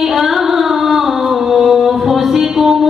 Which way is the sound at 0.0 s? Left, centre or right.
Centre.